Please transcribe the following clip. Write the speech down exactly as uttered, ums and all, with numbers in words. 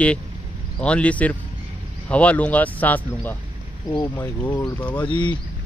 Only सिर्फ हवा लूँगा, सांस लूँगा। ओ my God Baba ji.